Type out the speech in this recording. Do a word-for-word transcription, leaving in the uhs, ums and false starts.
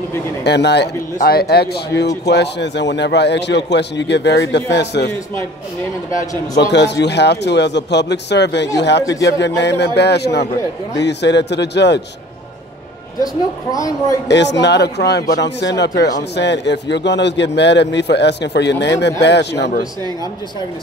The beginning. And I, I ask you, you questions, and whenever I ask you a question, you get very defensive. You is my name and the badge number. So because you have to, as a public servant, you have to give your name and badge number. Here, Do you say that to the judge? There's no crime right now. It's not a crime, but I'm sitting up here, I'm saying if you're gonna get mad at me for asking for your name and badge number. I'm just saying, I'm just having a